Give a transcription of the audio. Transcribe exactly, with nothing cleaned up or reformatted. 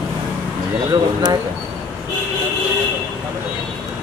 वो लोग अपना है।